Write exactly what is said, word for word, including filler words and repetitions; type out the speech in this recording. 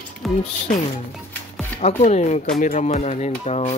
Unsa man? Ako na yung cameraman anin taon.